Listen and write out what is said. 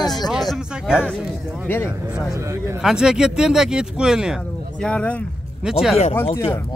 Rozimisiz aka? Bering. Qanchaga ketdi endi aka, yetib qo'yaylik. Yarim. Necha? 6,5, 6,5.